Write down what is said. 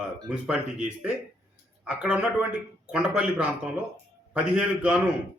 municipality చేస్తే అక్కడ ఉన్నటువంటి కొండపల్లి ప్రాంతంలో 15కు గాను